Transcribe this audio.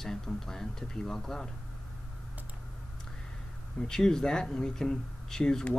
Sampling plan to plog cloud. We choose that, and we can choose